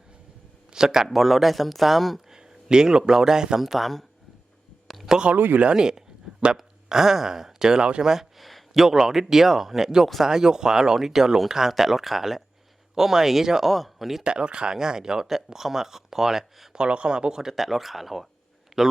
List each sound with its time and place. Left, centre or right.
0.7 s a man's voice: centre
1.0 s speech: centre
2.3 s a sound: right
3.1 s speech: centre
3.6 s a man's voice: centre
5.1 s speech: centre
6.8 s a man's voice: centre
8.4 s a sound: centre
8.7 s a man's voice: centre
10.2 s a man's voice: right
13.7 s speech: centre
14.3 s a man's voice: right; by 16.5 s centre
16.7 s speech: right
17.5 s a man's voice: centre